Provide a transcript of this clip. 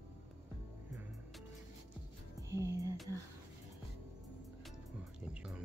Wow, nhìn.